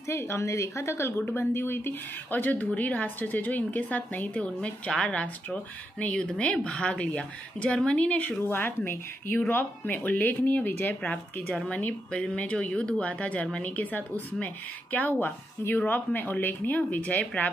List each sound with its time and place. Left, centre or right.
0.1 s a woman's voice: left
8.4 s a woman's voice: left